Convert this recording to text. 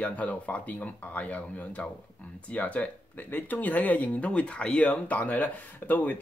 人喺度發癲咁嗌啊，咁樣就唔知啊，即係你中意睇嘅仍然都會睇啊，咁但係咧都會。